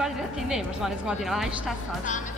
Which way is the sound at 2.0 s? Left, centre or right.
Left.